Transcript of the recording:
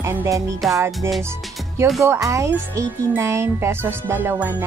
And then we got this Yogo Ice, 89 pesos, dalawa na.